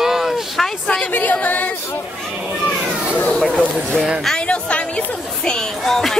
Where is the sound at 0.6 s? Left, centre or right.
Centre.